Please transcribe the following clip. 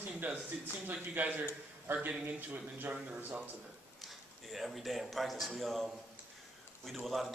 Team does. It seems like you guys are getting into it and enjoying the results of it. Yeah, every day in practice we do a lot of